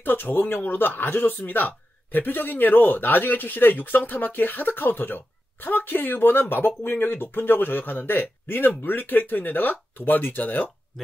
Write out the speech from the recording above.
캐릭터 적응용으로도 아주 좋습니다. 대표적인 예로 나중에 출시될 육성 타마키의 하드 카운터죠. 타마키의 유버는 마법 공격력이 높은 적을 저격하는데 린은 물리 캐릭터인데다가 도발도 있잖아요.